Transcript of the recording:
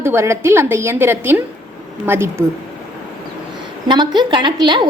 வருடத்தில் அந்த இயந்திரத்தின் மதிப்பு. நமக்கு கணக்கில்.